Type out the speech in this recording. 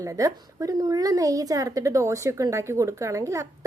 നല്ലത്. ഒരു നുള്ള നെയ്യ് ചേർത്തിട്ട് ദോശയൊക്കെ ഉണ്ടാക്കി കൊടുക്കുകയാണെങ്കിൽ.